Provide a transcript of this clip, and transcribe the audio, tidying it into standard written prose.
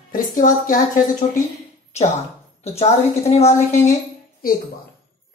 फिर इसके बाद क्या है, 6 से छोटी 4, तो 4 भी कितनी बार लिखेंगे, एक बार।